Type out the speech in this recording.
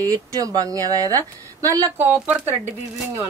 ഏറ്റവും ഭംഗി, അതായത് നല്ല copper thread weaving.